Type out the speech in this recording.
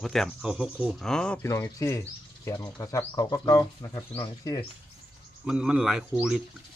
พ่อแต้ม เขาหกคู่ อ๋อพี่น้อง FC เขียนกระชับเขาก็เก่านะครับพี่น้อง FC มันหลายคู่ลิตร